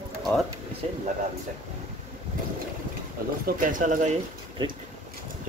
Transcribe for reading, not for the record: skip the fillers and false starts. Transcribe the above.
और इसे लगा भी सकते हैं। और दोस्तों कैसा लगा ये ट्रिक?